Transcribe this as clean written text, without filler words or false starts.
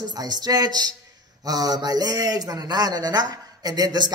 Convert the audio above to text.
I stretch my legs, na na na na na na. And then this guy.